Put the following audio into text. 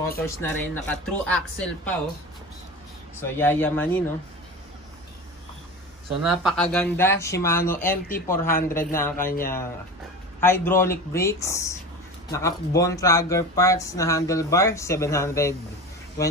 Motors na rin, naka true axle pa oh. So yayamanin oh. So napakaganda, Shimano MT400 na ang kanyang hydraulic brakes. Naka Bontrager parts na handlebar, 720.